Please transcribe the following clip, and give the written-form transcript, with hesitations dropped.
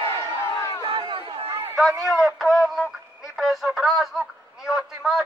Da ni lopovluk, ni bezobrazluk, ni otimači.